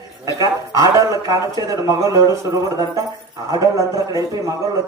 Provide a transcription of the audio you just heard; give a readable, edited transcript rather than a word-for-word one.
అక్క ఆడవాళ్ళు కానుచేతుడు మగవాళ్ళు ఎవడు చూడకూడదంట. ఆడవాళ్ళు అందరూ అక్కడ వెళ్ళిపోయి మగవాళ్ళు.